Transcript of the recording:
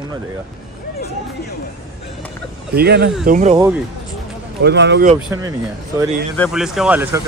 हो जाएगा, ठीक है ना? तुम रहोगी और मान लो कोई ऑप्शन भी नहीं है। सॉरी, नहीं तो पुलिस के हवाले से।